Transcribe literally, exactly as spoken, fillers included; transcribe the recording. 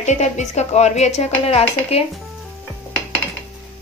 तब इसका और भी अच्छा कलर आ सके।